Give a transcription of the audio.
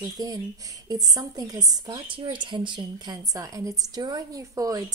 Within. It's something has sparked your attention, Cancer, and it's drawing you forward.